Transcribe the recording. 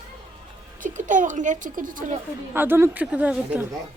ಚಿಕ್ಕ ತಗೋಂಗೆ, ಚಿಕ್ಕದು ಚಲೋ. ಅದನ್ನು ಚಿಕ್ಕದಾಗುತ್ತೆ.